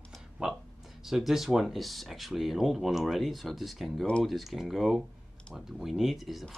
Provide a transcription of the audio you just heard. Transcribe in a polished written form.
Well, so this one is actually an old one already, so this can go, this can go. What we need is the